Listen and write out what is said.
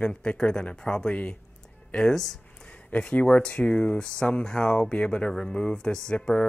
Even thicker than it probably is. If you were to somehow be able to remove this zipper